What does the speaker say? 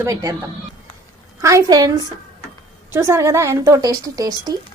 పెట్టేద్దాం. Hi friends, చూసారు కదా ఎంతో టేస్టీ టేస్టీ.